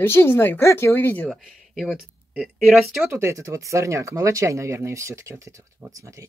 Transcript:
Вообще не знаю, как я увидела. И вот и растет вот этот вот сорняк. Молочай, наверное, все-таки вот это вот. Вот смотрите.